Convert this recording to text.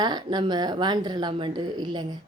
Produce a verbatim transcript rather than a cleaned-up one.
நம்ம வாழ்ந்துடலாமாண்டு இல்லைங்க.